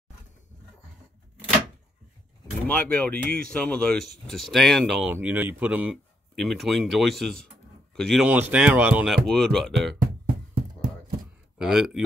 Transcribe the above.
You might be able to use some of those to stand on. You know, you put them in between joists because you don't want to stand right on that wood right there. Right. You